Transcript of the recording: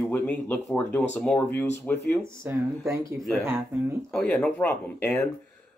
With me. Look forward to doing some more reviews with you soon. Thank you for having me. Oh yeah, no problem. And